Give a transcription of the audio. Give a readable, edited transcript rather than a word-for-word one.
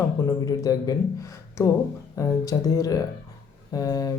সম্পূর্ণ ভিডিও দেখবেন। তো যাদের